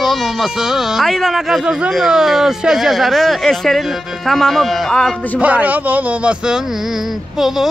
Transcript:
Olmasın. Ayılana Gazoz'un söz yazarı, eserin tamamı arkadaşımıza ait. Param olmasın. Bulur.